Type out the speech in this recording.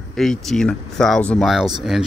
18,000 miles, and